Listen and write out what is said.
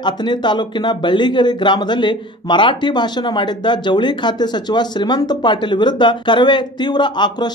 ಅಥಣಿ ತಾಲೂಕಿನ ಬಳ್ಳಿಗೇರಿ ಗ್ರಾಮದಲ್ಲಿ ಮರಾಠಿ ಭಾಷಣ ಮಾಡಿದ್ದ ಜವಳಿ ಖಾತೆ ಸಚಿವ ಶ್ರೀಮಂತ್ ಪಾಟೀಲ್ ವಿರುದ್ಧ ಕರವೇ ತೀವ್ರ ಆಕ್ರೋಶ.